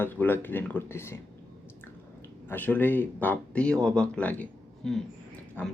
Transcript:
মাছগুলা ক্লিন করতেছি। আসলে ভাবতেই অবাক লাগে। আমরা।